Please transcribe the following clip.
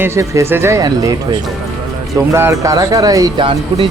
এসে ফেসে যায় অ্যান্ড লেট হয়ে যায়। তোমরা আর কারা কারা এই ডানকুনি